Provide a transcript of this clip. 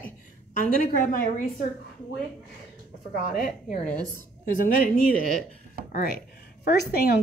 I'm gonna grab my eraser quick. I forgot it. Here it is, because I'm gonna need it. All right, first thing I'm